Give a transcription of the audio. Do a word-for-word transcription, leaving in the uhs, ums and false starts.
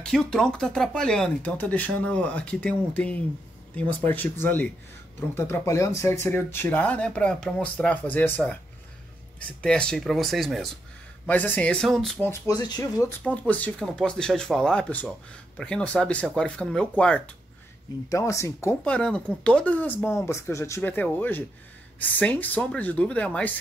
Aqui o tronco tá atrapalhando, então tá deixando... Aqui tem, um, tem, tem umas partículas ali. O tronco tá atrapalhando, certo seria eu tirar, né, pra, pra mostrar, fazer essa, esse teste aí pra vocês mesmo. Mas assim, esse é um dos pontos positivos. Outros pontos positivos que eu não posso deixar de falar, pessoal, pra quem não sabe, esse aquário fica no meu quarto. Então, assim, comparando com todas as bombas que eu já tive até hoje, sem sombra de dúvida, é a mais